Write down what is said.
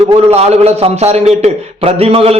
ഇതുപോലുള്ള ആളുകളെ സംസാരം കേട്ട് പ്രതിമകൾ.